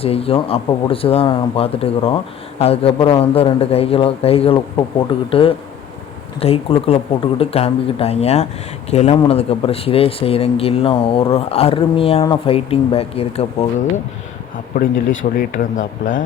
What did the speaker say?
ஜெயிக்கும். அப்போ பிடிச்சி தான் நாங்கள் பார்த்துட்டு இருக்கிறோம். அதுக்கப்புறம் வந்து ரெண்டு கைகளை போட்டுக்கிட்டு கை குலுக்களை போட்டுக்கிட்டு கிளம்பிக்கிட்டாங்க. கிளம்புனதுக்கப்புறம் ஸ்ரேயஸ் ஐயரும் கில்லும் ஒரு அருமையான ஃபைட்டிங் பேக் இருக்க போகுது அப்படின்னு சொல்லிட்டு இருந்தாப்புல.